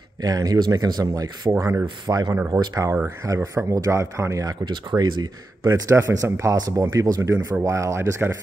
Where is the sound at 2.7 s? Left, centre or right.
Right.